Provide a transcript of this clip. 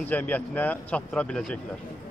Cəmiyyətinə çatdıra biləcəklər.